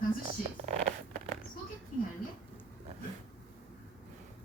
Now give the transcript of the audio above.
강수 씨, 소개팅 할래? 네?